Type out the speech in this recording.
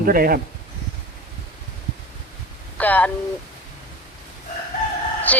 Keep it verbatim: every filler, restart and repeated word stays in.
ตัวใดครับ การ